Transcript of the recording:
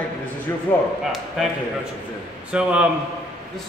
This is your floor. Thank you, Coach. So this